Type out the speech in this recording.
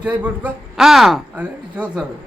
చేయి పట్టుకో అని చూస్తాడు.